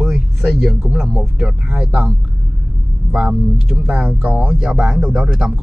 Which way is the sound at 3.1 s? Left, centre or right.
Centre.